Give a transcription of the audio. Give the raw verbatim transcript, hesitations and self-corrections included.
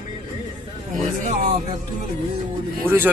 हाँ, फैक्ट्री में लगी हुई है वो। पूरी।